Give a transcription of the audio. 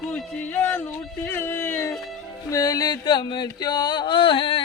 ખુશીઓ લૂંટી મેલી તમે ચો હે.